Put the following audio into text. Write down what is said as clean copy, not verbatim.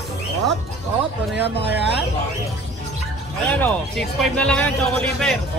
Op, op, ano yan mga yan? Ayan o, 6.5 na lang yan, Choco Liver.